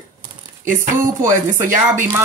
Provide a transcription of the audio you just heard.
It's food poisoning. So y'all be mindful.